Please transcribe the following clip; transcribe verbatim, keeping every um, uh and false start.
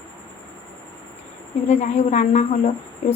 এবারে যাই হোক, রান্না হলো। এবার।